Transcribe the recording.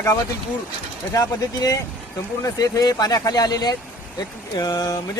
गावातील पूर कशा पद्धतीने संपूर्ण शेत हे पाण्याखाली आलेले आहेत. एक म्हणजे.